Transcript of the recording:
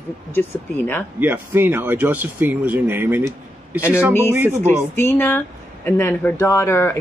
Giuseppina. Yeah, Fina, or Josephine was her name, and it's just unbelievable. And her niece is Christina, and then her daughter, I